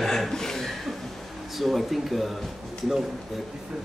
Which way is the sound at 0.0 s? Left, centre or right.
Centre.